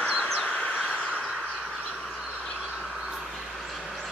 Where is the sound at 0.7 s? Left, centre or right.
Centre.